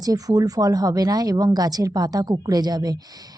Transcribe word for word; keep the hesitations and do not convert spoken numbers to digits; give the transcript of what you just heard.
ফুল ফল হবে না এবং গাছের পাতা কুঁকড়ে যাবে।